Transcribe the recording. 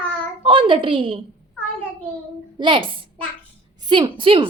On the tree. On the thing. Let's swim.